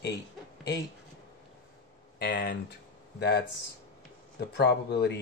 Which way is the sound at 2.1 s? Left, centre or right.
Left.